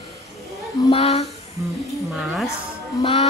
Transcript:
Ma. Mas. Ma.